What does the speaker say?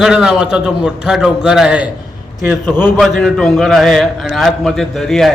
गड नावाचा जो मोठा डोंगर आहे, की चोहोबाजूने डोंगर आहे आणि आतमध्ये दरी आहे.